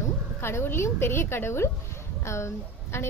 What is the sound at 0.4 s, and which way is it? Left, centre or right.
A woman's voice, left.